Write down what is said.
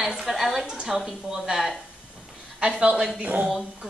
But I like to tell people that I felt like the old